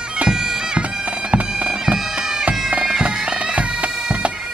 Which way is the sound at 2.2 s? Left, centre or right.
Centre.